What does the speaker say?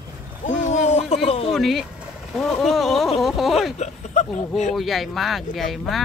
อุ้ยอุ้ยอุ้ยคู่นี้ โอ้โอ้โอ้โอ้โหโอ้โหใหญ่มากใหญ่มาก